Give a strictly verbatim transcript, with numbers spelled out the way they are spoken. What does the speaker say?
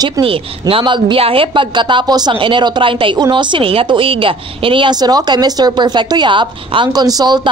Jeepney nga magbiyahe pagkatapos ang Enero treinta y uno sini nga tuig. Ini ang suno kay Mister Perfecto Yap, ang consultant.